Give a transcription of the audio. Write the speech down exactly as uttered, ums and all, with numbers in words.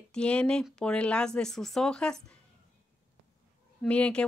Tiene por el haz de sus hojas. Miren qué